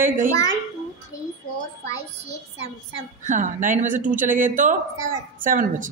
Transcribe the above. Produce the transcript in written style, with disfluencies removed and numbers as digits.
गई। 1 2 3 4 5 6 7 7। हाँ, 9 में से 2 चले गए तो 7। 7 बचे।